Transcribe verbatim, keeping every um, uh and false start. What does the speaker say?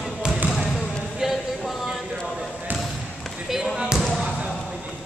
So get at the three point line, three point line. Caden have the ball.